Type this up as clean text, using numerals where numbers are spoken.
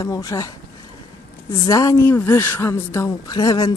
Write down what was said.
Że zanim wyszłam z domu.